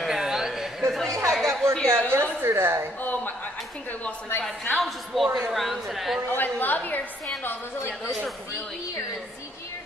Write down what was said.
Because we had that workout yesterday. Oh my! I think I lost like 5 pounds just walking around today. Oh, I love your sandals. Those are like Yeah, those are really cute. ZG or ZG or